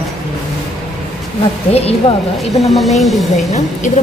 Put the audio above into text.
ಮತ್ತು ಇವಾಗ ಇದು ನಮ್ಮ ಮೇನ್ ಡಿಸೈನ್. ಇದರ.